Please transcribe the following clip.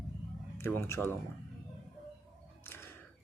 এবং চলমান।